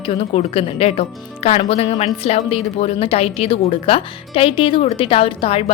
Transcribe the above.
ഒന്ന് കൊടുക്കുന്നുണ്ട് കേട്ടോ. കാണുമ്പോൾ നിങ്ങൾ മനസ്സിലാവും. ഇതുപോലെ ഒന്ന് ടൈറ്റ് ചെയ്ത് കൊടുക്കുക. ടൈറ്റ് ചെയ്ത് കൊടുത്തിട്ട് ആ ഒരു.